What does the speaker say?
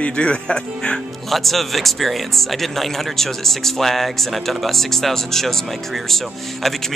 You do that? Lots of experience. I did 900 shows at Six Flags, and I've done about 6,000 shows in my career, so I've accumulated.